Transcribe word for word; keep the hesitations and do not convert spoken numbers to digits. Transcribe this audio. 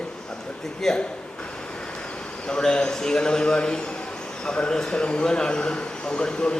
അഭ്യർത്ഥിക്കുകയാണ്. നമ്മുടെ സ്വീകരണ പരിപാടി ആ പ്രദേശത്തുള്ള മുഴുവൻ ആളുകളും പങ്കെടുത്തുകൊണ്ട്.